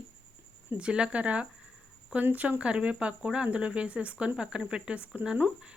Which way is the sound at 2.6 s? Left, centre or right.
Right.